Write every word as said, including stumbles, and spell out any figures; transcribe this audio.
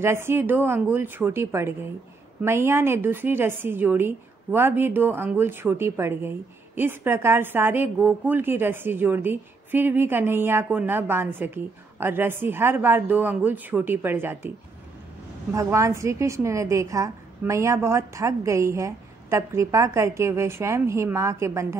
रस्सी दो अंगुल छोटी पड़ गई। मैया ने दूसरी रस्सी जोड़ी, वह भी दो अंगुल छोटी पड़ गई। इस प्रकार सारे गोकुल की रस्सी जोड़ दी, फिर भी कन्हैया को न बांध सकी और रस्सी हर बार दो अंगुल छोटी पड़ जाती। भगवान श्री कृष्ण ने देखा मैया बहुत थक गई है, तब कृपा करके वे स्वयं ही माँ के बंधन।